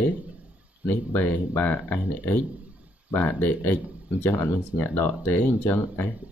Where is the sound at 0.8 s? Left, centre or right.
Left.